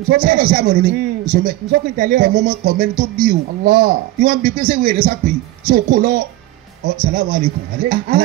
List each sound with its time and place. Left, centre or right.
0.1 s a man's voice: right